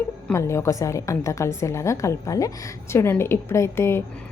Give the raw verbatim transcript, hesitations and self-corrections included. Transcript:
మళ్ళీ ఒకసారి అంతా కలిసేలాగా కలపాలి. చూడండి, ఇప్పుడైతే.